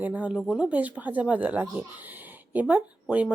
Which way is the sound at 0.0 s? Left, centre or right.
Centre.